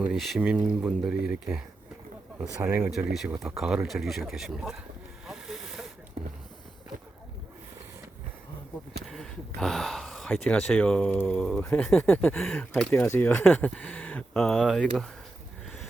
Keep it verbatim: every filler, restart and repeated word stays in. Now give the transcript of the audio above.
우리 시민분들이 이렇게 산행을 즐기시고 또 가을을 즐기시고 계십니다. 아, 화이팅 하세요. 화이팅 하세요. 아, 이거.